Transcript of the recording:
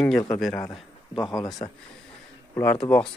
Yengil qilib beradi, xudo xohlasa. Bularni boqsa.